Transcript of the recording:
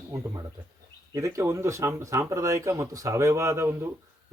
ಉಂಟು ಮಾಡುತ್ತೆ. ಇದಕ್ಕೆ ಒಂದು ಸಾಂಪ್ರದಾಯಿಕ ಮತ್ತು ಸಾವಯವದ ಒಂದು.